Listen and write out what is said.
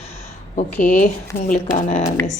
Okay, உங்களுக்கான message.